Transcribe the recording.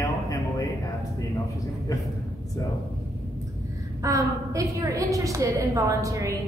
Emily at the email she's going to give. So, If you're interested in volunteering,